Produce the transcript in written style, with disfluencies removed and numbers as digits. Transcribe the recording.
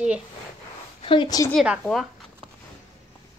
거기 지지라고.